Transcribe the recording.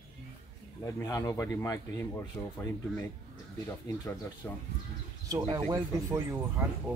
Let me hand over the mic to him also for him to make a bit of introduction. So, well, before you hand over.